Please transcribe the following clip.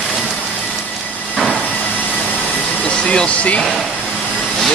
This is the seal seat. And